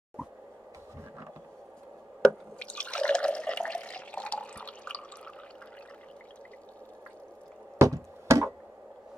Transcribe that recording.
(no speech)